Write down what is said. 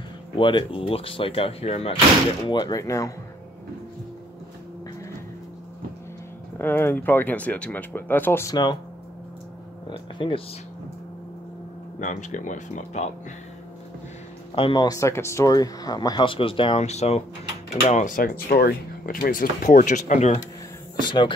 What it looks like out here. I'm actually getting wet right now. You probably can't see that too much, but that's all snow. I think it's... No, I'm just getting wet from up top. I'm on the second story. My house goes down, so I'm down on the second story, which means this porch is under the snow.